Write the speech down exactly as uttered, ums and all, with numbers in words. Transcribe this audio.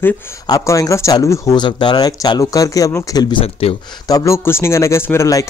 फिर आपका माइनक्राफ्ट चालू भी हो सकता है, लाइक चालू करके आप लोग खेल भी सकते हो। तो आप लोग कुछ नहीं करना है, मेरा लाइक।